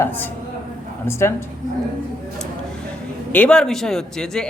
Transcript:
আছে। আন্ডারস্ট্যান্ড? এবার বিষয় হচ্ছে যে